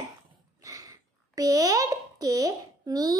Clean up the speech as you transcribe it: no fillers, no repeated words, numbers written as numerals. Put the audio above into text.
पेड़ के।